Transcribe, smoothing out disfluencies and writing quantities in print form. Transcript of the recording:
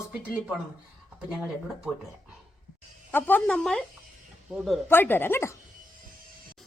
ഹോസ്പിറ്റലിൽ പോകണം. അപ്പം ഞങ്ങൾ രണ്ടും കൂടെ പോയിട്ട് വരാം. അപ്പം നമ്മൾ പോയിട്ട് വരാം കേട്ടോ.